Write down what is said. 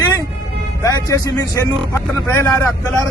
దయచేసి మీరు చెన్నూరు పట్టణ ప్రజలారా, అక్కలారా.